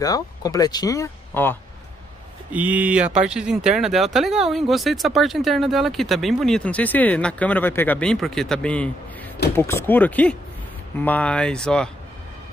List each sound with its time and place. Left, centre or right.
0.0 s speech: centre
2.5 s speech: centre